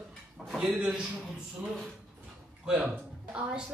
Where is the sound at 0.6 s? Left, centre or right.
Centre.